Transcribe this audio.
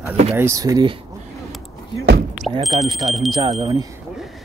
आज गाइस फेरि नयाँ काम स्टार्ट हुन्छ आज पनि।